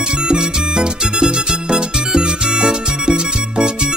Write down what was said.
(no speech)